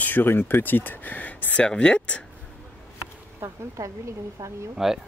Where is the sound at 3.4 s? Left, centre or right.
Right.